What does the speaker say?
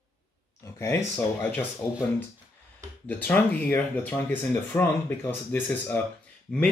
Okay, so I just opened the trunk here. The trunk is in the front because this is a mid.